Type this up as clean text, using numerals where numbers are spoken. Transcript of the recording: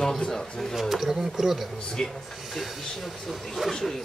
ドラゴンクローだよ。すげえ。